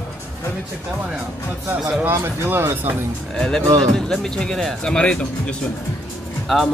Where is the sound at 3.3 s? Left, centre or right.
Centre.